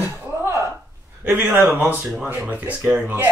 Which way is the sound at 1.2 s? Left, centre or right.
Right.